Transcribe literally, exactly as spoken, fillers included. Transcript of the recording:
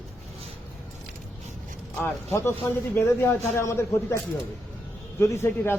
আর ক্ষতস্থান যদি বেঁধে দেওয়া হয়, তাহলে আমাদের ক্ষতিটা কী হবে? যদি সেটি?